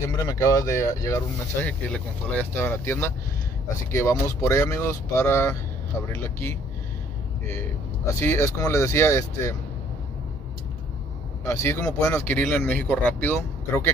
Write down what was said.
Siempre me acaba de llegar un mensaje que la consola ya estaba en la tienda. Así que vamos por ella, amigos, para abrirla aquí. Así es como les decía, así es como pueden adquirirla en México rápido. Creo que